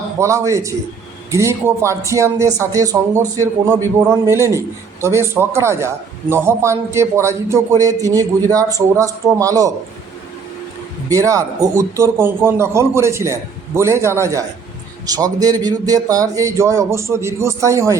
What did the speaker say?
বলা হয়েছে। গ্রিক ও পার্থিয়ানদের সাথে সংঘর্ষের কোনো বিবরণ মেলেনি। তবে শক রাজা নহপানকে পরাজিত করে তিনি গুজরাট, সৌরাষ্ট্র, মালব, বেরার ও উত্তর কোঙ্কন দখল করেছিলেন বলে জানা যায়। শকদের বিরুদ্ধে তাঁর এই জয় অবশ্য দীর্ঘস্থায়ী হয়নি।